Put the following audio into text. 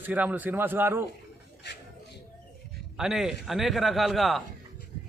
శ్రీరాములు శ్రీనివాస్ గారు అనే అనేక రకాలుగా.